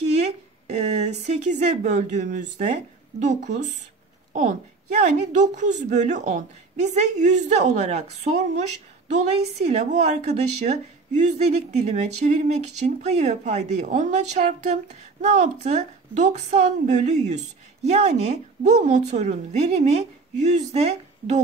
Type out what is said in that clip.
2'yi 8'e böldüğümüzde 9, 10. Yani 9 bölü 10. Bize yüzde olarak sormuş. Dolayısıyla bu arkadaşı yüzdelik dilime çevirmek için payı ve paydayı 10'la çarptım. Ne yaptı? 90 bölü 100. Yani bu motorun verimi %90.